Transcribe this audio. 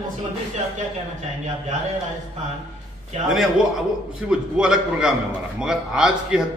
मुख्यमंत्री से आप क्या कहना चाहेंगे? आप जा रहे हैं राजस्थान, क्या? नहीं, वो अलग प्रोग्राम है हमारा, मगर आज की हद।